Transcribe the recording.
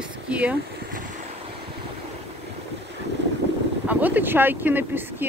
Песке. А вот и чайки на песке.